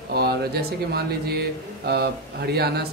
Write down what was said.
और जैसे कि मान लीजिए हरियाणा।